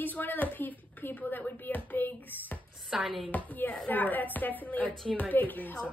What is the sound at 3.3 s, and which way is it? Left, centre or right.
Speech, left.